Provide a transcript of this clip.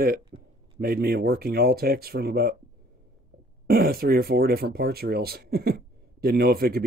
It made me a working Ultex from about 3 or 4 different parts reels. Didn't know if it could